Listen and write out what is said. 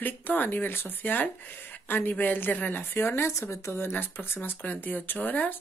A nivel social, a nivel de relaciones, sobre todo en las próximas 48 horas.